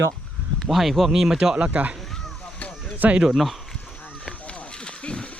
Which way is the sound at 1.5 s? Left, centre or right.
Right.